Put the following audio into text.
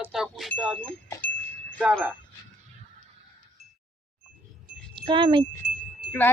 टाकून इथं आणून चारा. काय माहित. इकडे.